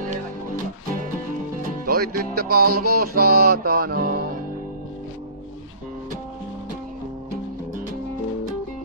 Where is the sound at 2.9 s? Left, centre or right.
Right.